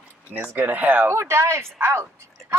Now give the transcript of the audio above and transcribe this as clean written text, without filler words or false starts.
And it's gonna have... Who dives out?